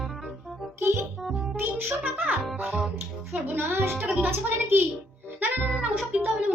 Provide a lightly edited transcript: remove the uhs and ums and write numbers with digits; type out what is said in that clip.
কি 300 টাকা? সর্বনাশ, টাকা কি গাছে ফলে নাকি? না না না না, না, ওসব কিনতে হবে না।